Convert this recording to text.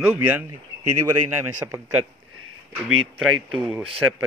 Nubian, hiniwalay namin sapagkat we try to separate.